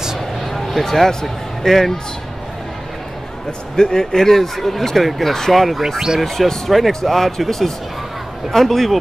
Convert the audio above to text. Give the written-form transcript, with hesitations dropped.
Fantastic. And it is, I'm just going to get a shot of this, that it's just right next to R2. This is an unbelievable.